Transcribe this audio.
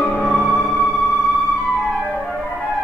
(no speech)